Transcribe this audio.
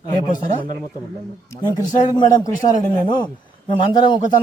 రేపు వస్తారా? నేను కృష్ణారెడ్డి మేడం, కృష్ణారెడ్డి నేను. మేమందరం ఒక.